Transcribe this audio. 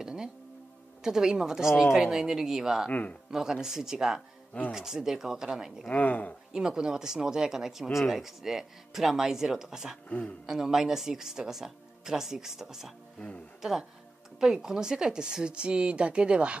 どね。例えば今私の怒りのエネルギーは、まあ、わかんない、数値がいくつ出るかわからないんだけど、今この私の穏やかな気持ちがいくつで、プラマイゼロとかさ、マイナスいくつとかさ、プラスいくつとかさ。ただやっぱりこの世界って数値だけでは